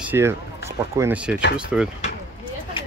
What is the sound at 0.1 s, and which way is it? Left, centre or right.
Speech, centre.